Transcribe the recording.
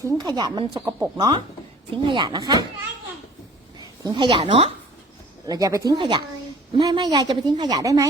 ทิ้งขยะมันสกปรกเนาะทิ้งขยะนะคะ ทิ้งขยะเนาะ เราอย่าไปทิ้งขยะ ไม่ไม่ยายจะไปทิ้งขยะได้ไหม